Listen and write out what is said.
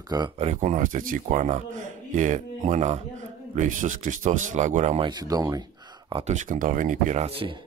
Că recunoașteți icoana, e mâna lui Iisus Hristos la gura Maicii Domnului atunci când au venit pirații.